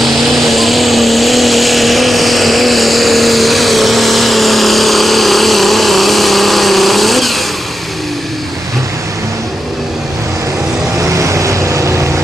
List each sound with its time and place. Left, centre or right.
0.0 s vehicle: centre
11.0 s vehicle: right